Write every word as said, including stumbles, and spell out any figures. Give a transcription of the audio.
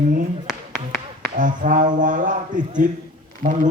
คราววาระที่จิตมัน